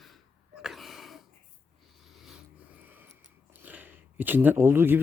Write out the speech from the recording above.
Bakın. İçinden olduğu gibi.